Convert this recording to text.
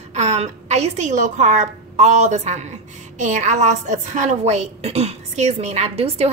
I used to eat low carb all the time, and I lost a ton of weight. Excuse me, and I do still